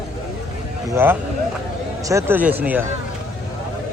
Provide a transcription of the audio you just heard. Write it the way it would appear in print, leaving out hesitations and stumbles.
ఇవా చేత్తో చేసినయా?